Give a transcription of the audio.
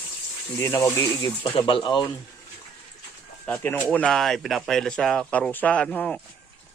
Hindi na mag-iigib pa sa balon. Dati nung una, ay pinapahila sa karusa, ano.